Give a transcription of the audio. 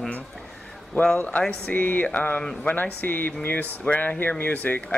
Well, I see, when I see music, when I hear music,